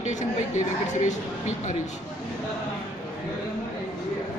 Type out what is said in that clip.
By K. Venkat Suresh, P. Harish.